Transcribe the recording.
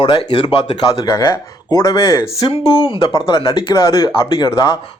எதிர்பார்த்து காத்திருக்காங்க. கூடவே சிம்பு இந்த படத்தில் நடிக்கிறாரு அப்படிங்கிறது தான்.